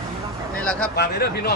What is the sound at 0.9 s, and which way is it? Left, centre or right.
Speech, left.